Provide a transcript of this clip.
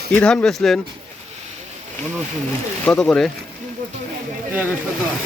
কি ধান বেচলেন? কত করে?